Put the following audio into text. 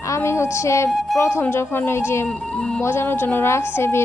আমি হচ্ছে প্রথম যখন ওই যে মজানোর জন্য রাখছে।